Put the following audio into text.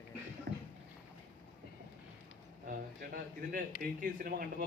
ചേട്ടാ, ഇതിന്റെ എനിക്ക് സിനിമ കണ്ടപ്പോൾ.